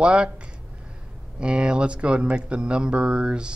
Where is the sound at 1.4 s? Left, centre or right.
Centre.